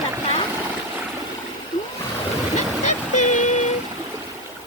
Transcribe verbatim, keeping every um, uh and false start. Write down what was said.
เหรอคะ แม็กซี่